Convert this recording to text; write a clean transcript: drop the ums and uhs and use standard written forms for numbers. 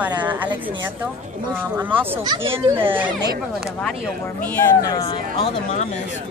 Alex Nieto. I'm also in the neighborhood of Barrio where me and all the mamas.